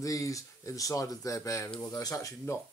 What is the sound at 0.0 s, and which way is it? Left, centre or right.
Speech, left.